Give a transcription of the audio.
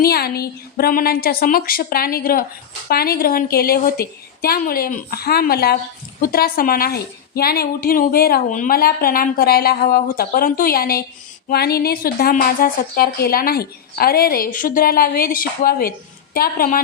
आणि ब्राह्मणांच्या समक्ष पाणिग्रहण केले होते. त्यामुळे हा मला पुत्रासमान आहे. याने उठून उभे राहून मला प्रणाम करायला हवा होता, परंतु याने वाणीने सुद्धा माझा सत्कार केला नाही. अरे रे, शूद्राला वेद शिकवावेत त्याप्रमाणे.